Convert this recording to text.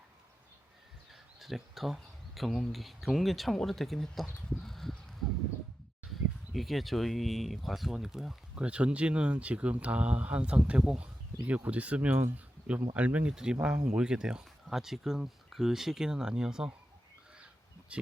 트랙터, 경운기. 경운기는 참 오래되긴 했다. 이게 저희 과수원이고요. 그래, 전지는 지금 다 한 상태고, 이게 곧 있으면 요 알맹이들이 막 모이게 돼요. 아직은 그 시기는 아니어서.